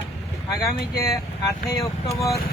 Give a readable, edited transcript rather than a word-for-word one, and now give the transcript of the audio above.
আগামী যে 8ই অক্টোবর।